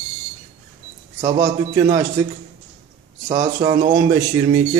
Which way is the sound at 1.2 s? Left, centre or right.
Centre.